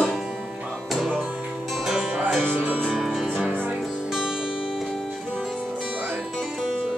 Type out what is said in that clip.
Wow. Well, I don't drive, so that's nice. I don't drive, so.